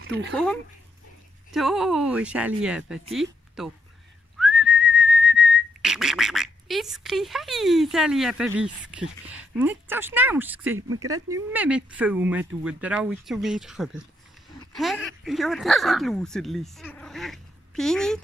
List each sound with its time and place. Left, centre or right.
0.0 s speech: right
0.3 s speech: centre
4.4 s whistling: centre
9.2 s speech: centre